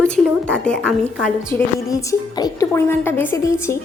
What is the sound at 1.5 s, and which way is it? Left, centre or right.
A woman's voice, centre.